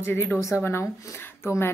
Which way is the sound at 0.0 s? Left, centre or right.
Left.